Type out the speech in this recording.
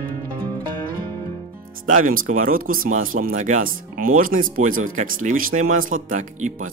Ставим сковородку с маслом на газ. Можно использовать как сливочное масло, так и